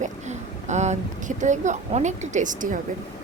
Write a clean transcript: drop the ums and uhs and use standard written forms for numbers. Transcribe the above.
খেতে দেখবে অনেকটা টেস্টি হবে।